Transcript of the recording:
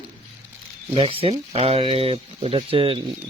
Vaccine. আর এটা হচ্ছে।